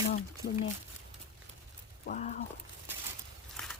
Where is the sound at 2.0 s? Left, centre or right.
Left.